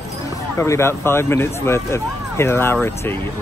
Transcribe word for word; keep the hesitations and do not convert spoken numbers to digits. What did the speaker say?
Probably about five minutes worth of hilarity.